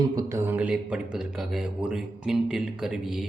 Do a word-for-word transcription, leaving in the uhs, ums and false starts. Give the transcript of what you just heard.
புத்தகங்களை படிப்பதற்காக ஒரு கிண்டில் கருவியை.